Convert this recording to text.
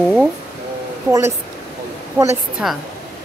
Polyester.